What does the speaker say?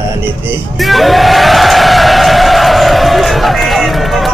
Quality.